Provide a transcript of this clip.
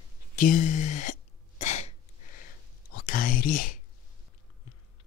ぎゅー。おかえり。